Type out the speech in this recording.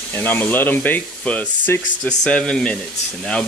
And I'm gonna let them bake for 6 to 7 minutes, and that'll